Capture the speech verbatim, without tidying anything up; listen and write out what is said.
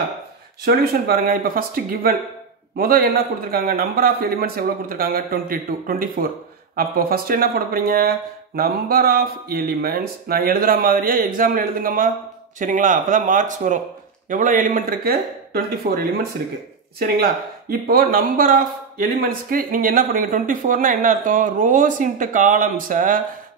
Solution பாருங்கள். இப்போ first given முதல் என்ன கொடுத்துருக்காங்க? Number of elements எவ்வளோ கொடுத்துருக்காங்க? Twenty two, twenty four. அப்போ ஃபஸ்ட்டு என்ன போட போகிறீங்க? Number of elements நான் எழுதுகிற மாதிரியே எக்ஸாமில் எழுதுங்கம்மா, சரிங்களா? அப்போ தான் மார்க்ஸ் வரும். எவ்வளோ எலிமெண்ட் இருக்குது? Twenty four elements இருக்குது, சரிங்களா? இப்போது நம்பர் ஆஃப் எலிமெண்ட்ஸ்க்கு நீங்கள் என்ன பண்ணுவீங்க? டுவெண்ட்டி ஃபோர்னா என்ன அர்த்தம்? Rose into காலம்ஸை.